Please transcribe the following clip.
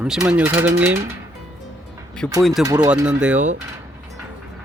잠시만요, 사장님. Viewpoint 보러 왔는데요.